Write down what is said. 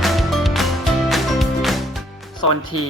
โซน T